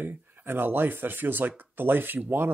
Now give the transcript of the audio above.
and a life that feels like the life you want.